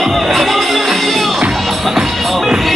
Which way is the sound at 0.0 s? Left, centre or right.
Centre.